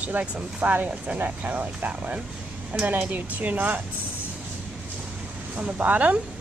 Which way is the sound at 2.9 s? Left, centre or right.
Right.